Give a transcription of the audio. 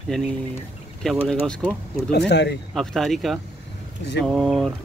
यानी क्या बोलेगा उसको उर्दू में, अफ्तारी का। और।